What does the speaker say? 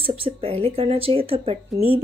सबसे पहले करना चाहिए था, बट मी।